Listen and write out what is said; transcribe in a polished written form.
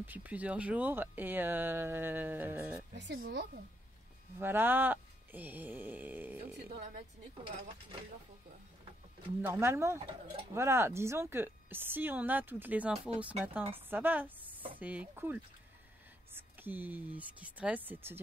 Depuis plusieurs jours et C'est le moment, quoi. Voilà. Et donc c'est dans la matinée qu'on va avoir toutes les infos, quoi. Normalement. Voilà. Disons que si on a toutes les infos ce matin, ça va, c'est cool. Ce qui stresse, c'est de se dire.